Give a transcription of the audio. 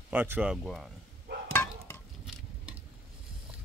Watch wah a gwaan.